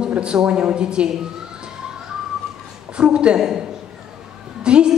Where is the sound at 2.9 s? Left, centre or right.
Right.